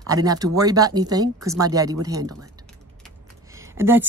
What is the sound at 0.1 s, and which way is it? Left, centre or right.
Speech, centre.